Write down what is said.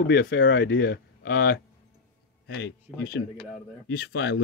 Be a fair idea. Hey, you should get out of there. You should fly a little.